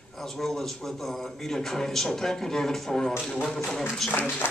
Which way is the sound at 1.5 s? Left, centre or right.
Centre.